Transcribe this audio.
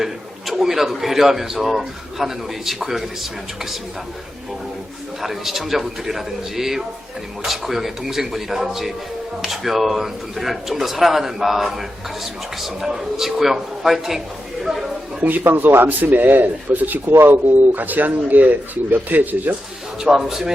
조금이라도 배려하면서 하는 우리 지코 형이 됐으면 좋겠습니다. 뭐 다른 시청자분들이라든지 아니면 뭐 지코 형의 동생분이라든지 주변 분들을 좀 더 사랑하는 마음을 가졌으면 좋겠습니다. 지코 형 화이팅! 공식방송 암스맨 벌써 지코하고 같이 한 게 지금 몇 회째죠? 저 암스맨.